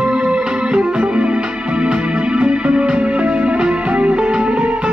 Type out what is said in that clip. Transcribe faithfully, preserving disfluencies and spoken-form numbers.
(no speech)